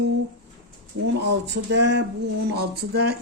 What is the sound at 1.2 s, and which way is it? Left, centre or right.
Speech, right.